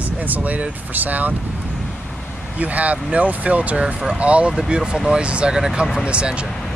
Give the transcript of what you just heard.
Insulated for sound. You have no filter for all of the beautiful noises that are going to come from this engine.